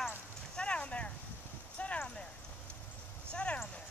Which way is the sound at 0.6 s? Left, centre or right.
Centre.